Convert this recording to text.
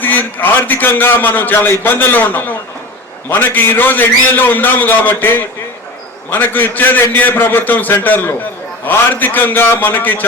ఆర్థికంగా మనం చాలా ఇబ్బందుల్లో ఉన్నాం. మనకి ఈరోజు ఎన్డీఏలో ఉన్నాము కాబట్టి మనకు ఇచ్చేది ఎన్డీఏ ప్రభుత్వం సెంటర్లో. ఆర్థికంగా మనకి.